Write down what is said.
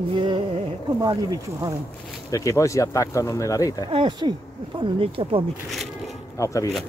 Come arrivi più? Perché poi si attaccano nella rete. Eh sì, e poi non è che poi Ho capito.